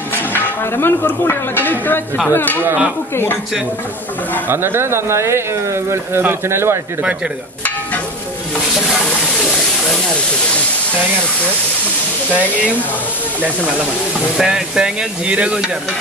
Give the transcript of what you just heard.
അരമണിക്കൂർ പുളിവെള്ളത്തിൽ ഇട്ട് വെച്ചിട്ട് വേണം കുക്ക് ചെയ്യാൻ. മുറിച്ച് എന്നിട്ട് നന്നായി വെളിച്ചെണ്ണയിൽ വഴറ്റിയെടുക്കാം. വഴറ്റിയെടുക്കുക. തേങ്ങ അരച്ച് തേങ്ങയും ലേശം വെള്ളം മതി. തേങ്ങയും ജീരകവും ചേർത്ത്.